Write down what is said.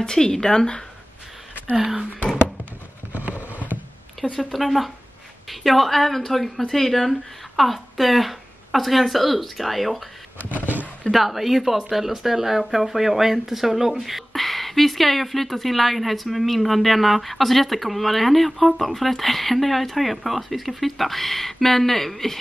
Tiden. Kan jag sätta den där? Jag har även tagit mig tiden att rensa ut grejer. Det där var inget bra ställe att ställa er på för jag är inte så lång. Vi ska ju flytta till en lägenhet som är mindre än denna. Alltså detta kommer vara det enda jag pratar om, för detta är det enda jag är taggad på, att vi ska flytta. Men.